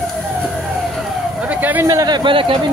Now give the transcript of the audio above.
अभी कैबिन में लगा है, पहले कैबिन।